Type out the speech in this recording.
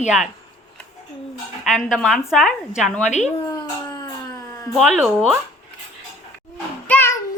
Year. And the months are January. বলো।